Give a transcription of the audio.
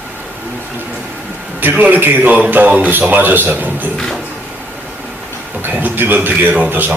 ತಿಳುವಳಿಕೆ ಇರುವಂತ ಒಂದು ಸಮಾಜ ಸರ್ ನಮ್ದು. ಬುದ್ಧಿವಂತಿಕೆ ಇರುವಂತ ಸಮಾಜ.